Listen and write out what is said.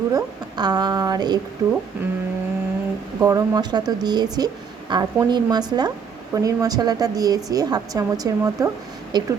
গুঁড়ো আর একটু গরম মশলা তো দিয়েছি, আর পনির মশলাটা দিয়েছি হাফ চামচের মতো। একটু।